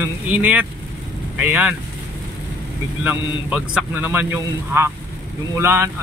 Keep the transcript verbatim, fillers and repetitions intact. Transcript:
Yung init. Ayan. Biglang bagsak na naman yung ha, yung ulan.